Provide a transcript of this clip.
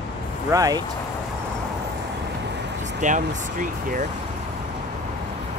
Right, just down the street here.